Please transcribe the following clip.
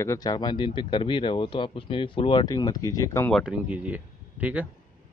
अगर 4-5 दिन पे कर भी रहे हो तो आप उसमें भी फुल वाटरिंग मत कीजिए, कम वाटरिंग कीजिए, ठीक है।